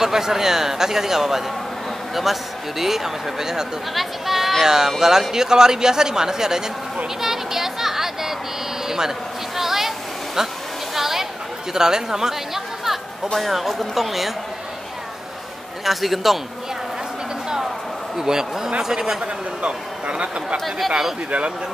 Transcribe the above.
Supervisornya. Kasih nggak apa-apa aja. Ke Mas Yudi sama SPP-nya satu. Makasih, Pak. Ya, moga laris. Kalau hari biasa di mana sih adanya? Kita hari biasa ada di Di mana? Citraland. Hah? Citraland. Citraland sama? Banyak kok, Pak. Oh, banyak. Oh, Gentong nih ya. Ini asli Gentong. Iya, asli Gentong. Wih, banyak banget saya coba. Dikatakan gentong? Karena tempatnya ditaruh di dalam gentong.